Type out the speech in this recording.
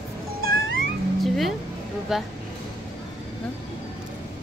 Tu veux ou pas? Non?